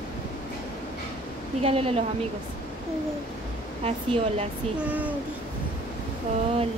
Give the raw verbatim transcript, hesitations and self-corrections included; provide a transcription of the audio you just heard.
Dígale a los amigos. Así, hola, sí. Hola.